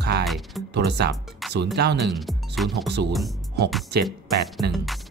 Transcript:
คาย โทรศัพท์ 091 060 6781